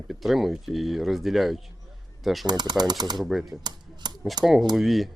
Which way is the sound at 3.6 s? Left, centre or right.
Right.